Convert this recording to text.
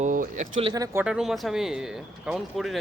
তো অ্যাকচুয়ালি এখানে কটা রুম আছে আমি কাউন্ট করি।